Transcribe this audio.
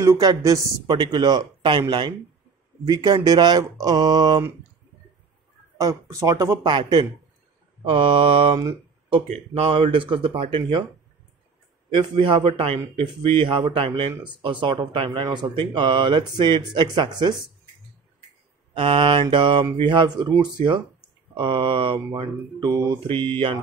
Look at this particular timeline, we can derive a sort of a pattern. Okay, now I will discuss the pattern here. If we have a timeline, a sort of timeline or something, let's say it's x-axis, and we have roots here, 1, 2, 3 and